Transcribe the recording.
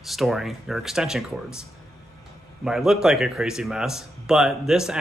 storing your extension cords. Might look like a crazy mess, but this